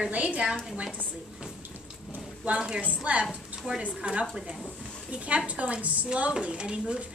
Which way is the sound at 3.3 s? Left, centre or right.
Right.